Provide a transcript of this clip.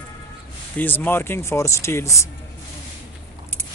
He is marking for steals.